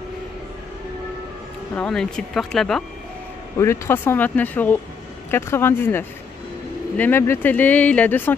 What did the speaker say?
Alors on a une petite porte là-bas. Au lieu de 329,99 €. Les meubles télé, il est à 200.